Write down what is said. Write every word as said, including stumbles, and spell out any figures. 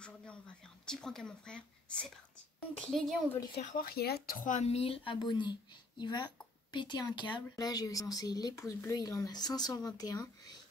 Aujourd'hui on va faire un petit prank à mon frère, c'est parti. Donc les gars, on va lui faire croire qu'il a trois mille abonnés. Il va péter un câble. Là j'ai aussi lancé les pouces bleus, il en a cinq cent vingt et un.